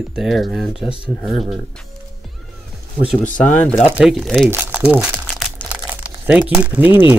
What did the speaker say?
There, man. Justin Herbert. Wish it was signed, but I'll take it. Hey, cool. Thank you, Panini.